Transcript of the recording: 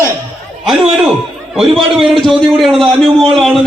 അനു, അനു, ഒരുപാട് പേരുടെ ചോദ്യം കൂടിയാണ്. അനു മോളാണ്.